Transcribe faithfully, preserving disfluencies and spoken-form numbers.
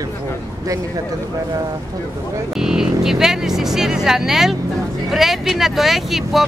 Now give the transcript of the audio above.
Δεν είχατε εδώ πέρα αυτό. Η κυβέρνηση ΣΥΡΙΖΑ-ΑΝΕΛ πρέπει να το έχει υπόψη.